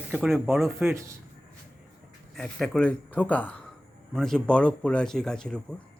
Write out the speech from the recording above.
একটা করে বরফের একটা করে থোকা, মনে হচ্ছে বরফ পড়ে আছে গাছের উপর।